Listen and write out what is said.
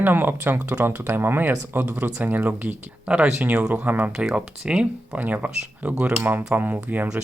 Kolejną opcją, którą tutaj mamy, jest odwrócenie logiki. Na razie nie uruchamiam tej opcji, ponieważ do góry wam mówiłem, że